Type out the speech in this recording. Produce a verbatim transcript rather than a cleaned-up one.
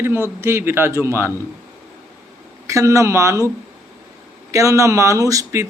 মধ্যেই বিরাজমান। কেননা মানব কেননা মানুষ।